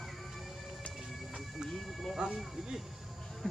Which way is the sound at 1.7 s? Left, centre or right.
Centre.